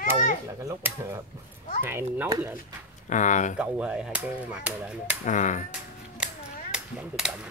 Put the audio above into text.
Lâu nhất là cái lúc hai nối lên. Câu hai cái mặt này lên. Bấm từ cộng.